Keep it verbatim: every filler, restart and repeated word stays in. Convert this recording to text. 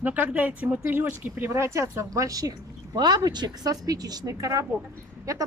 Но когда эти мотылечки превратятся в больших бабочек со спичечный коробок, это